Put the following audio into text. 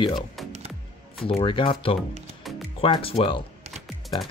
Floragato, Quaxwell, back.